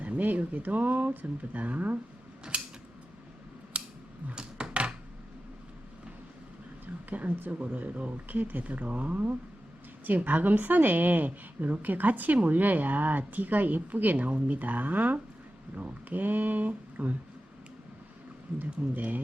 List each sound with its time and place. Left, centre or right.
0.0 s a woman's voice: right
2.5 s scissors: right
3.7 s scissors: right
4.4 s computer keyboard: right
7.1 s a woman's voice: right
18.6 s a woman's voice: right